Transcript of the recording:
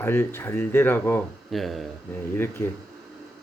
잘 되라고 예. 네, 이렇게.